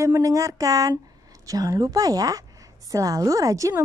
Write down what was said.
Mendengarkan. Jangan lupa ya, selalu rajin.